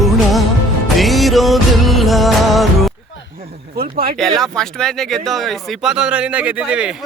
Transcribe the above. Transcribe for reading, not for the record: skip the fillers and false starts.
ತೀರೋದಿಲ್ಲ. ಎಲ್ಲ first match ಗೆದ್ದು 21 ರನ್ನಿಂದ ಗೆದ್ದಿದ್ದೀವಿ.